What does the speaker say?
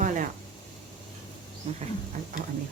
อแล้ว นะคะเอาอันนี้